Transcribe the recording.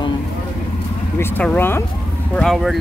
Restaurant for our